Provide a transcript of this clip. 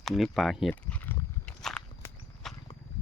นี่ป่าเห็ด